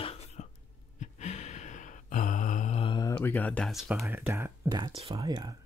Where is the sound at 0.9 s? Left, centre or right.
Left.